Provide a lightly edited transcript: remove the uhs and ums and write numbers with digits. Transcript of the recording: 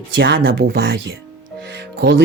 Життя набуває. Коли